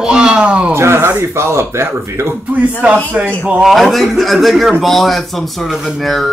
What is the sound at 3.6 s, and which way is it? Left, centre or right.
A man's voice, centre.